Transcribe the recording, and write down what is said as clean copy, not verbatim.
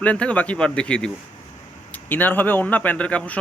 Plane থেকে বাকি part দেখিয়ে দিব। ইনার হবে ওড়না, প্যান্টের কাপড়।